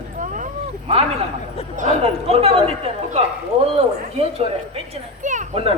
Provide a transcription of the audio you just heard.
ಮಾಮಿನ ಮಗ. ಕೊಂಬೆ ಬಂದಿತ್ತೇನೆ. ಓಲ್ಲ ಒಂಜೇ ಚೊರೆ. ಮೊನ್ನ.